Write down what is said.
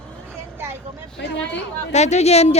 เย็นใหญ่กว่าแม่ ไปดูสิ แต่ตู้เย็น